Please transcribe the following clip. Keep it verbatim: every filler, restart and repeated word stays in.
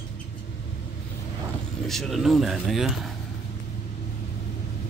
You should have knew that, nigga.